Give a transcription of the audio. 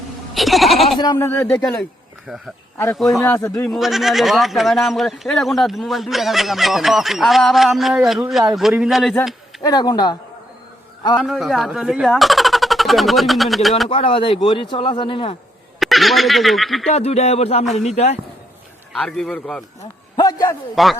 আছেন আপনার দেখে লই। আরে কই না আছে দুই মোবাইল নিয়ে লইছে একটা ভাই নাম করে এটা কোনটা মোবাইল দুইটা খাবো। আবার আবার আপনার গরিব ইন্দা লইছেন, এটা কোনটা? আবার ইয়া চলে ইয়া গরিব ইনবেন গেলে মানে কয়টা বাজে গরিব চলাছে না মোবাইলে তো কিটা দুইটা পড়ছে আপনার নিতে। আর কি বল কন? হয়, যা।